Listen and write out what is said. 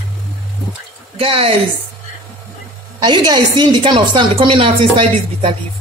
Guys, are you guys seeing the kind of sound coming out inside this bitter leaf?